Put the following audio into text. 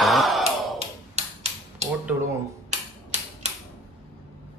போட்டு விடுவோம்.